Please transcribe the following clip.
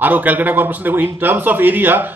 আরো ক্যালকাটা কর্পোরেশন দেখুন, in terms of area.